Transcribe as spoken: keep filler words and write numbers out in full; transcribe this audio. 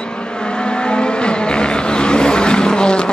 (no speech)